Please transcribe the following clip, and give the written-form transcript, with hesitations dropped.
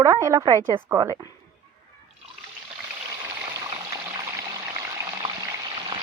కూడా ఇలా ఫ్రై చేసుకోవాలి.